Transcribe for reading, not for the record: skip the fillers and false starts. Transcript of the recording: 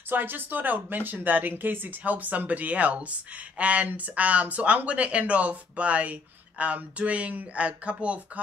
So I just thought I would mention that in case it helps somebody else. And so I'm going to end off by doing a couple of